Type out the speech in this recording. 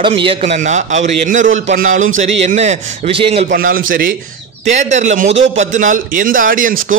படம் இயக்குனன்னா அவர் என்ன ரோல் பண்ணாலும் சரி, என்ன விஷயங்கள் பண்ணாலும் சரி, தியேட்டரில் மொதல் 10 நாள் எந்த ஆடியன்ஸ்க்கும்.